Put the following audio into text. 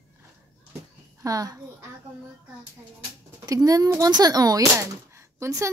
Ha? Ako makakalat. Tignan mo kung saan. Oh, yan. Kung saan.